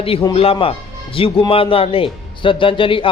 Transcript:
હુમલામાં જીવ ગુમાવનારને શ્રદ્ધાંજલિ.